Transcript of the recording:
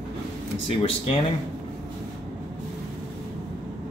You can see we're scanning.